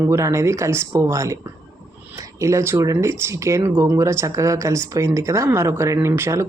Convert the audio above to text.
గోంగూర అనేది కలిసిపోవాలి. ఇలా చూడండి, చికెన్ గోంగూర చక్కగా కలిసిపోయింది కదా. మరొక 2 నిమిషాలు.